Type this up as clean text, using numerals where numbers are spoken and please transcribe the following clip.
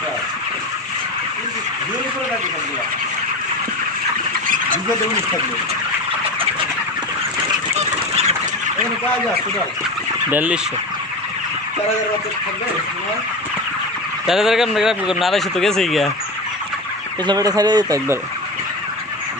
দুয়ের উপরে থাকবে সবগুলা। দুইটা 19 থাকবে। এখানে কয় হাজার টোটাল? 4200। 4000 বাচ্চা থাকবে মনে হয়। 4000 কেমন রাখবো? কেমন? 250 তো গেছেই গিয়া। ইসলাম এটা ছাড়িয়ে দিত একবার।